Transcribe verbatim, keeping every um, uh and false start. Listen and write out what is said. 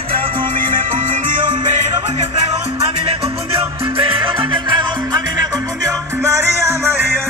Trago a mí me confundió, pero porque el trago a mí me confundió, pero porque el trago a mí me confundió. María, María.